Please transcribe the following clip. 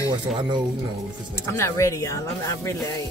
So I know, you know what a fish fillet. I'm not ready, y'all. I really ain't.